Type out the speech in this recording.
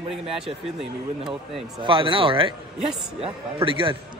Winning a match at Findlay and we win the whole thing. So 5-0, right? Yes, yeah. Pretty good.